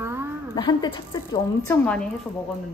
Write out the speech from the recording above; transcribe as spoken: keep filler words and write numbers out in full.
나 한때 착즙기 엄청 많이 해서 먹었는데.